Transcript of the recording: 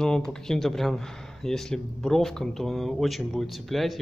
Но по каким-то прям, если бровкам, то он очень будет цеплять.